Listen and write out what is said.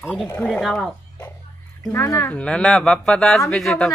Edit করে খাওয়াও। না না। না না, বাপ্পাদা আসবে যে।